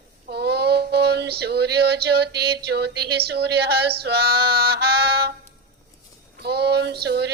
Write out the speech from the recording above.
ॐ सूर्यो ज्योतिर्ज्योतिः सूर्यः स्वाहा। ॐ सूर्य।